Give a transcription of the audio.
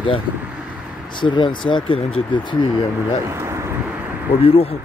سرا ساكنا جدتي يا ملائي، وبروحك.